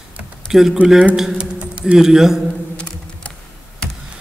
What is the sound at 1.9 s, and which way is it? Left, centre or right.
Speech, centre.